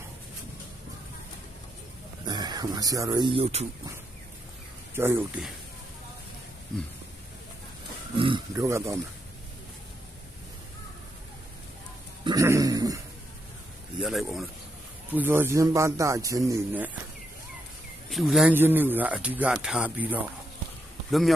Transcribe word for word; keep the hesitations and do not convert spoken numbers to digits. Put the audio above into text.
အဲဟိုဆရာတော်ကြီးရုပ်ထုကြောက်ရုပ်တင်อืมတို့ကတော့မယ်ရလိုက်အောင်ပူဇော်ခြင်းပသခြင်းတွေနဲ့လှူဒန်းခြင်းတွေကအဓိကထားပြီးတော့လွတ်မြောက်။